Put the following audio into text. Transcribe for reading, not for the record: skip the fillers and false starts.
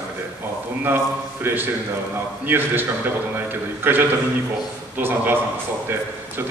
で、あ、どんなプレーしてるんだろうな、ニュースでしか見たことないけど、一回ちょっと見に行こう、お父さんお母さん誘ってちょっと。